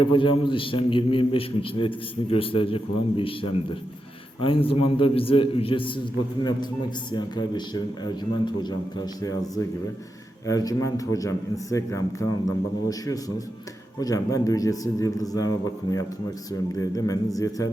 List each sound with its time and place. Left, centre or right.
0.2 s a man's voice: centre
7.1 s a man's voice: centre